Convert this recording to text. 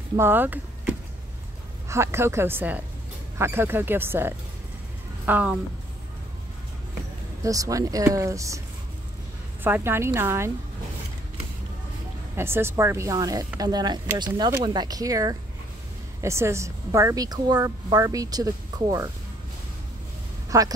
Mug, hot cocoa set, hot cocoa gift set. This one is $5.99. It says Barbie on it. And then there's another one back here. It says Barbiecore, Barbie to the core. Hot